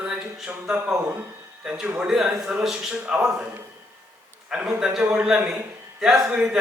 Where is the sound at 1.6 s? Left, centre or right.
Centre.